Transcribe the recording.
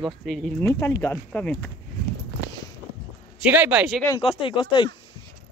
Ele nem tá ligado, fica vendo. Chega aí, pai, chega aí, encosta aí, encosta aí.